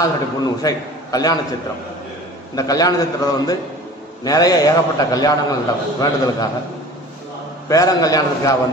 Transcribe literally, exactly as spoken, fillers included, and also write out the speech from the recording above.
பொண்ணு உஷை கல்யாண சித்திரம். இந்த கல்யாண சித்திரத்தை வந்து நிறைய ஏகப்பட்ட கல்யாணங்கள் நடக்கும். வேண்டுதலுக்காக, பேரங்கல்யாணத்துக்காக வந்து.